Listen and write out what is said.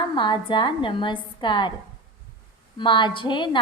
माझा नमस्कार. माझे.